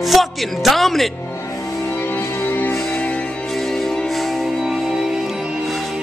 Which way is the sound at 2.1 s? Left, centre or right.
Left.